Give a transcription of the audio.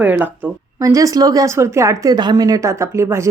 वेळ लागतो. म्हणजे स्लो गॅसवरती 8 ते 10 मिनिटात आपली भाजी.